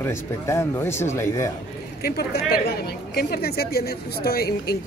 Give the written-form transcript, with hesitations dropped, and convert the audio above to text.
Respetando, esa es la idea. ¿Qué importancia tiene justo?